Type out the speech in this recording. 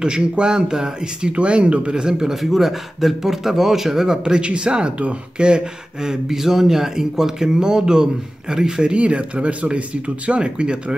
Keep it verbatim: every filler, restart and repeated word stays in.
Cinquanta, istituendo per esempio la figura del portavoce, aveva precisato che eh, bisogna in qualche modo riferire attraverso le istituzioni e quindi attraverso